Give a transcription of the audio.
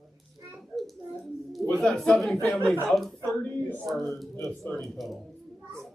Was that 7 families of 30 or just 30 total?